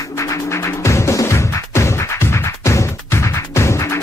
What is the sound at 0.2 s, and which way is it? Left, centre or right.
Music, left.